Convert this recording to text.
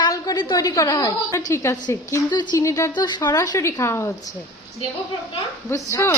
জাল করে তৈরি করা হয়, ঠিক আছে, কিন্তু চিনিটা তো সরাসরি খাওয়া হচ্ছে, বুঝছো?